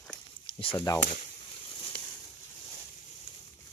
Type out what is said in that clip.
นี่สะเดาครับ